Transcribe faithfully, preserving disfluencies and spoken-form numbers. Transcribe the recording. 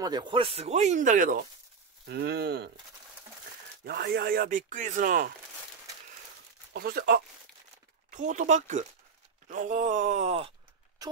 待って、これすごいんだけど。うん。いやいやいや、びっくりするな。あ、そして、あ、トートバッグ。ああ。